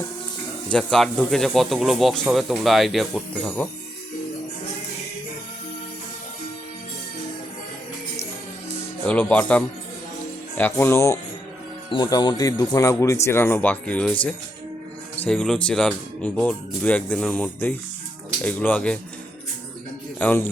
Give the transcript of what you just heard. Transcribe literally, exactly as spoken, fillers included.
যা কাঠ ঢুকেছে কতগুলো বক্স হবে তোমরা আইডিয়া করতে থাকো। এগুলো বাটাম এখনও মোটামুটি দুখানা গুঁড়ি চেরানো বাকি রয়েছে, সেগুলো চেরাবো দু একদিনের মধ্যেই। এগুলো আগে এখন।